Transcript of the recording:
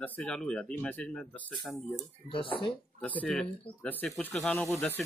10 से चालू हो जाती है। मैसेज में 10 से टाइम दिया था। 10 से 10 से कुछ किसानों को 10 से।